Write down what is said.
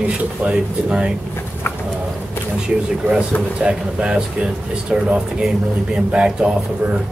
Niesha played tonight. She was aggressive attacking the basket. They started off the game really being backed off of her.